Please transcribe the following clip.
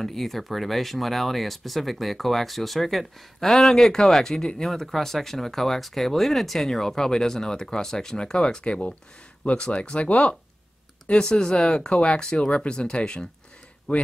Ether perturbation modality is specifically a coaxial circuit. I don't get coax. You know what the cross-section of a coax cable? Even a 10-year-old probably doesn't know what the cross-section of a coax cable looks like. It's like, well, this is a coaxial representation. We